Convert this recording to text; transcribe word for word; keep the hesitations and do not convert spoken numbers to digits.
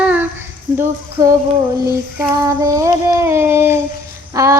দুঃখ বলি কারে রে।